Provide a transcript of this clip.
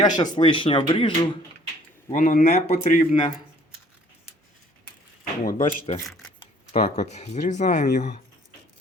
Я зараз лишнє обріжу, воно не потрібне. От, бачите? Так от, зрізаємо його.